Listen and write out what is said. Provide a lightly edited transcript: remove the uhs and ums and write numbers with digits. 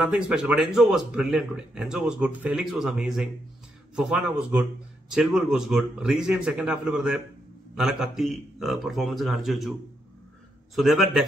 Nothing special, but Enzo was brilliant today. Enzo was good, Felix was amazing, Fofana was good, Chilwell was good. Reece James second ഹാഫിൽ വെറുതെ നല്ല കത്തി performance കാണിച്ചു വെച്ചു. So they were.